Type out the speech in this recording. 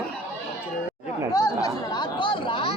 చెప్పినారు.